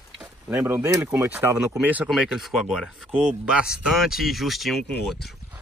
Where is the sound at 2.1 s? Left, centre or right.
Centre.